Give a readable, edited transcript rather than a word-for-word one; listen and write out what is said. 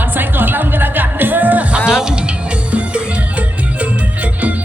ใส่ก่อนลำกันละกันเด้อครับผม